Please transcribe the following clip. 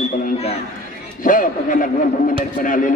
Pelangka. So, akan lakukan pemain daripada.